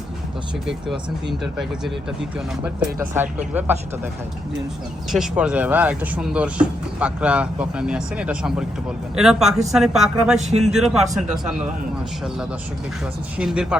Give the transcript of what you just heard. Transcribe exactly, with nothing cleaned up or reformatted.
দর্শক দেখতে পাচ্ছেন তিনটার প্যাকেজের এটা দ্বিতীয় নাম্বার। তো এটা সাইড করে দিবে, পাশেরটা দেখাই। জি ইনশাআল্লাহ। শেষ পর্যায়ে ভাই একটা সুন্দর পাকড়া বকনা নিয়ে আসছেন, এটা সম্পর্কে একটু বলবেন। এটা পাকিস্তানি পাকড়া ভাই, সিন্ধিরও পার্সেন্ট আছে আল্লাহর রহমতে। মাশাআল্লাহ, দর্শক দেখতে পাচ্ছেন সিন্ধির।